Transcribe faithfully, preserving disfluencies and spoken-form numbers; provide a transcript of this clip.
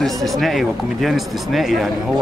استثنائي وكوميديان استثنائي، يعني هو.